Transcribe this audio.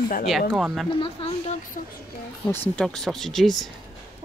Yeah, go on then. Mum, I found dog sausages. Or some dog sausages.